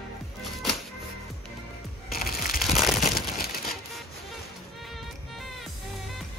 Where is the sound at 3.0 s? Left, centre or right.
Left.